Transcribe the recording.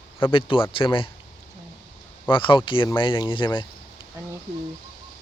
แล้วไปตรวจใช่ไหม ใช่ ว่าเข้าเกณฑ์ไหมอย่างนี้ใช่ไหม อันนี้คือ